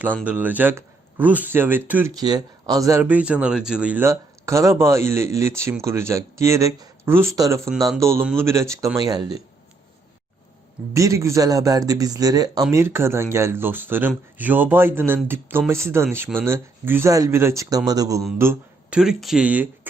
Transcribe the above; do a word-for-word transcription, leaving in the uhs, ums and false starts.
Landırılacak. Rusya ve Türkiye Azerbaycan aracılığıyla Karabağ ile iletişim kuracak diyerek Rus tarafından da olumlu bir açıklama geldi. Bir güzel haber de bizlere Amerika'dan geldi dostlarım. Joe Biden'ın diplomasi danışmanı güzel bir açıklamada bulundu. Türkiye'yi